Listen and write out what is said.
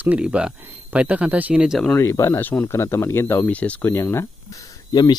Re·baa. Baita kanta sengani ja·mano re·baa, na·song nikna gita man·gen, da·o message-ko niangna. Ia